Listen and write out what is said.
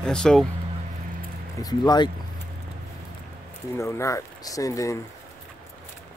And so if you like, you know, not sending